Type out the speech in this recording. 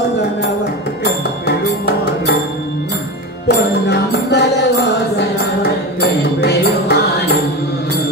பொன்னம்பலவாசனவன் பெருமானும்.